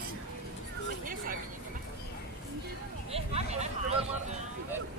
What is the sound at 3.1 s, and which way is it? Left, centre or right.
Vehicle, centre.